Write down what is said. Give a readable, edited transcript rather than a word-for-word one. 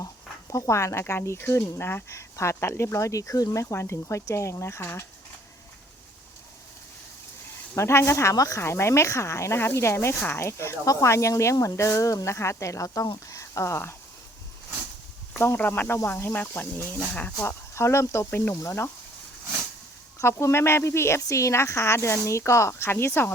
พ่อควานอาการดีขึ้นนะคะผ่าตัดเรียบร้อยดีขึ้นแม่ควานถึงค่อยแจ้งนะคะ บางท่านก็ถามว่าขายไหมไม่ขายนะคะ พี่แดงไม่ขายเพราะควานยังเลี้ยงเหมือนเดิมนะคะ แต่เราต้องระมัดระวังให้มากกว่านี้นะคะ เพราะเขาเริ่มโตเป็นหนุ่มแล้วเนาะ ขอบคุณแม่แม่พี่พี่ FC นะคะ เดือนนี้ก็ขันที่2